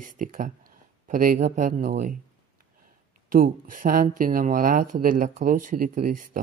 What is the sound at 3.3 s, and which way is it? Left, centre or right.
Speech, right.